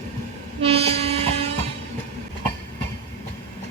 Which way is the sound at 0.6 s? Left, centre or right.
Right.